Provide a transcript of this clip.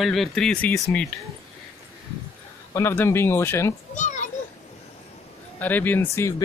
World where three seas meet, one of them being ocean, Arabian Sea,